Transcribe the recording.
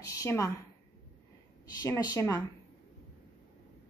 Shimmer, shimmer, shimmer.